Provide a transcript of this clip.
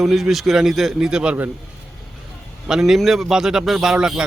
19-20 করে নিতে পারবেন। মানে নিম্নে বাজেট আপনার 12 লাখ।